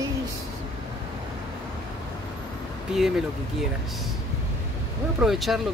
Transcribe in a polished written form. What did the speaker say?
Pídeme lo que quieras. Voy a aprovechar lo